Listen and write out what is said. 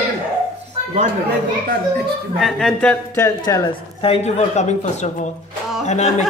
बहुत बढ़िया। And tell us, thank you for coming first of all. And I'm